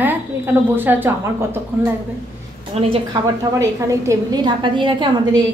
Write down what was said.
হ্যাঁ তুমি কেন বসে আছো, আমার কতক্ষণ লাগবে? এখন এই যে খাবার টাবার এখানেই টেবিলেই ঢাকা দিয়ে রাখে আমাদের।